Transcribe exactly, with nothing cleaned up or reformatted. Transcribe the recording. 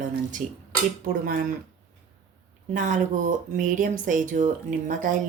నుంచి. ఇప్పుడు మనం నాలుగు మీడియం సైజు నిమ్మకాయలు.